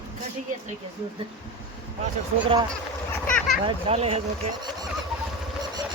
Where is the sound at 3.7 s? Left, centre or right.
Right.